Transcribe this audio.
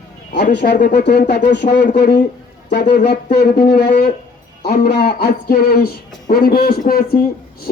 আমি সর্বপ্রথম তাদের স্মরণ করি যাদের রক্তের বিনিময়ে আমরা আজকের এই পরিবেশ পেয়েছি।